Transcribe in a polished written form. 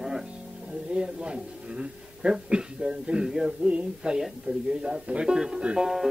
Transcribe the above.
Nice. That's it one. Mm-hmm. Cripple Creek's good too. You can play that pretty good. I play Cripple Creek.